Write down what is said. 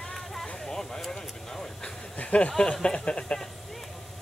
Not mine, mate. I don't even know him.